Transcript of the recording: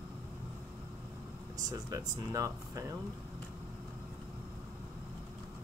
It says that's not found.